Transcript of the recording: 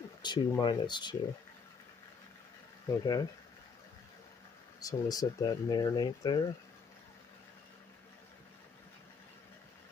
2 minus 2. Okay, so let's let that marinate there.